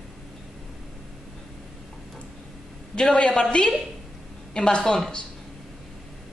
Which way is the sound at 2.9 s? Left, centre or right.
Left.